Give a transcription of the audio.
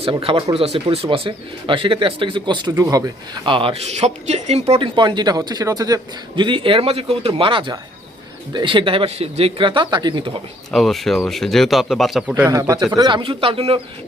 আমার খাবার খরচ আছে, পরিশ্রম আছে, আর সেক্ষেত্রে এক্সট্রা কিছু কষ্ট যোগ হবে। আর সবচেয়ে ইম্পর্টেন্ট পয়েন্ট যেটা হচ্ছে সেটা হচ্ছে যে যদি এর মাঝে কবুতর মারা যায়, সে ড্রাইভার যে ক্রেতা তাকে নিতে হবে। অবশ্যই অবশ্যই, যেহেতু আপনার বাচ্চা ফুটে নিতে বাচ্চা ফুটে, আমি শুধু তার জন্য।